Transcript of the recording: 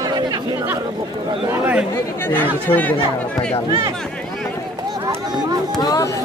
छोड़ देना पैदल।